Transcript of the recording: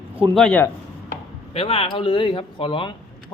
คุณก็อย่า ไปว่าเขาเลยครับ ขอร้อง